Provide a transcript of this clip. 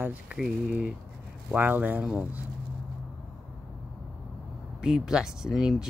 God's created wild animals. Be blessed in the name of